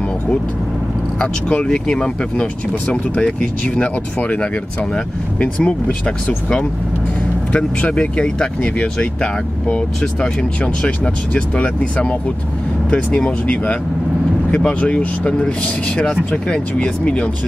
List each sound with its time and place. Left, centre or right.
1.2 s speech: centre
7.9 s speech: centre